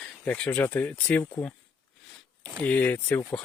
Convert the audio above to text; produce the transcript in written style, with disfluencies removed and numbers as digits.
Якщо взяти цівку і цівку.